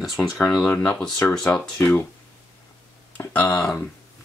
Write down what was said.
This one's currently loading up with service out to